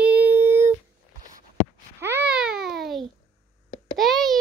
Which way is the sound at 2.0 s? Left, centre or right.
Centre.